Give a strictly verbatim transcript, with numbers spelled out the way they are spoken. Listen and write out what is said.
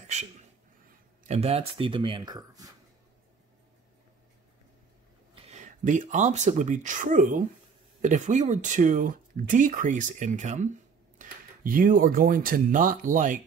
Action. And that's the demand curve. The opposite would be true, that if we were to decrease income, you are going to not like